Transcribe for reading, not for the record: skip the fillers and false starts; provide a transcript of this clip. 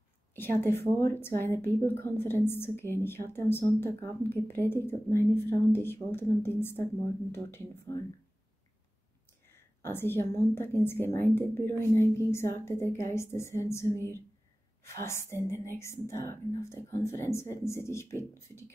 Ich hatte vor, zu einer Bibelkonferenz zu gehen. Ich hatte am Sonntagabend gepredigt und meine Frau und ich wollten am Dienstagmorgen dorthin fahren. Als ich am Montag ins Gemeindebüro hineinging, sagte der Geist des Herrn zu mir: Faste in den nächsten Tagen. Auf der Konferenz werden sie dich bitten, für die